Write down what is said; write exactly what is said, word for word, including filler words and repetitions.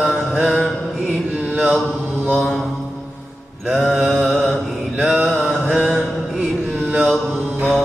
İllallah, La ilahe illallah.